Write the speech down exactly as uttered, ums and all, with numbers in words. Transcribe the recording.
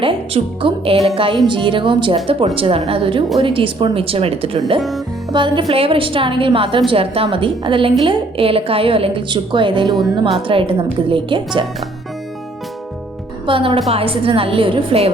ചുക്കും ഏലക്കായും ജീരകവും ചേർത്ത് പൊടിച്ചതാണ്. അതൊരു ഒരു ടീസ്പൂൺ മിച്ചം എടുത്തിട്ടുണ്ട്. അപ്പോൾ അതിന്റെ ഫ്ലേവർ ഇഷ്ടമാണെങ്കിൽ മാത്രം ചേർത്താൽ മതി. അതല്ലെങ്കിൽ ഏലക്കായോ അല്ലെങ്കിൽ ചുക്കോ ഏതെങ്കിലും ഒന്ന് മാത്രമായിട്ട് നമുക്കിതിലേക്ക് ചേർക്കാം. അപ്പോൾ അത് നമ്മുടെ പായസത്തിന് നല്ലൊരു ഫ്ലേവർ.